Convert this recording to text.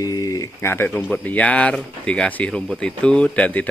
Ngarit rumput liar, dikasih rumput itu dan tidak.